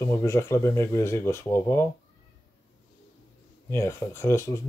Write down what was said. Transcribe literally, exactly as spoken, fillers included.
Mówi, że chlebem Jego jest Jego słowo. Nie, Chrystus.